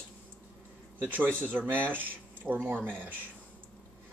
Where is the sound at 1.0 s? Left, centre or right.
Right.